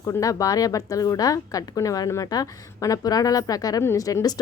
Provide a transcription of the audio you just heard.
కాకుండా భార్యాభర్తలు కూడా కట్టుకునేవారు అనమాట. మన పురాణాల ప్రకారం రెండు.